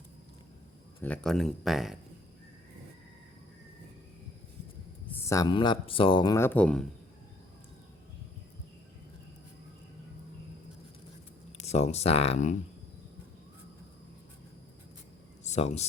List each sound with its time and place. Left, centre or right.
1.0 s speech: centre
5.1 s speech: centre
11.6 s speech: left
15.4 s speech: left